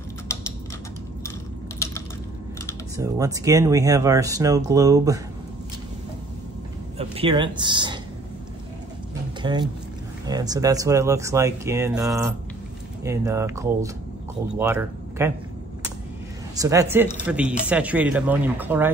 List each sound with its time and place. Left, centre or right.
3.0 s speech: centre
7.0 s speech: centre
9.4 s speech: centre
16.5 s speech: centre